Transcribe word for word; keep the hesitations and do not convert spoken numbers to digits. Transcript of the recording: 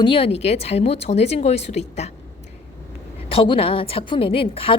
본의 아니게 잘못 전해진 거일 수도 있다. 더구나 작품에는 가로